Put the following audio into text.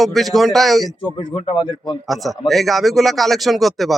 24 ঘন্টায় 24 ঘন্টা আমাদের ফোন। আচ্ছা, এই গাভীগুলা কালেকশন করতে পারবে।